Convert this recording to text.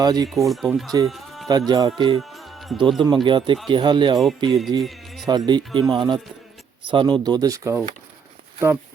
جی کول پہنچے تاں جا کے ددھ منگیا تے کہیا، "لیاؤ پیر جی، ساڈی امانت، سانوں ددھ چھکاؤ۔" تاں۔